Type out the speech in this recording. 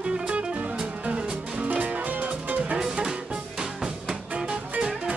(no speech)